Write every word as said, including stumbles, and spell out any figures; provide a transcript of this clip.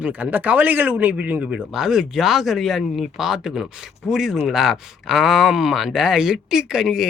அந்த கவலைகள் உன்னை விழுங்கிவிடும். அது ஜாகிரதையாக நீ பார்த்துக்கணும். புரியுதுங்களா? ஆமாம், அந்த எட்டிக்கனியை.